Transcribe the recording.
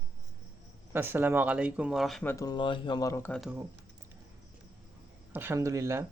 আসসালামু আলাইকুম রহমতুল্লাহি বারকাতুহু। আলহামদুলিল্লাহ।